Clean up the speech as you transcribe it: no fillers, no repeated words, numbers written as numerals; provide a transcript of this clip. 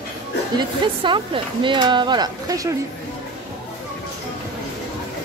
Il est très simple, mais voilà, très joli.